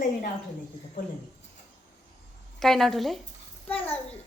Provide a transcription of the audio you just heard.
पल्लवी नाव ठेवलंय तिथं, पल्लवी. काय नाव ठेवले? पल्लवी.